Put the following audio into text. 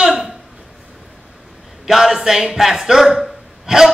God is saying, "Pastor, help."